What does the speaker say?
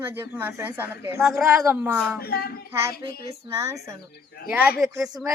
చెప్పు మా ఫ్రెండ్స్ అందరికి. నాకు రాదమ్మా. హ్యాపీ క్రిస్మస్ అను. Happy Christmas.